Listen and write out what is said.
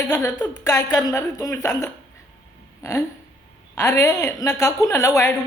झालं तर काय करणार आहे तुम्ही सांगा? अं? अरे नका कुणाला वाईट.